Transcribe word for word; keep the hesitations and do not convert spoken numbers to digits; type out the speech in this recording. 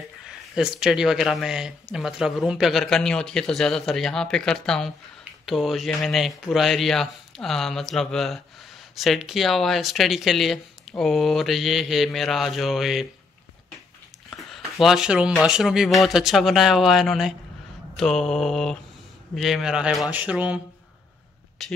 Study वगैरह में मतलब रूम पे अगर करनी होती है तो ज़्यादातर यहाँ पे करता हूँ। तो ये मैंने पूरा एरिया आ, मतलब सेट किया हुआ है स्टडी के लिए। और ये है मेरा जो है वॉशरूम। वॉशरूम भी बहुत अच्छा बनाया हुआ है इन्होंने। तो ये मेरा है वॉशरूम।